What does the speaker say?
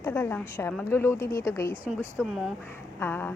Tagal lang siya. Maglo-loading dito guys, yung gusto mong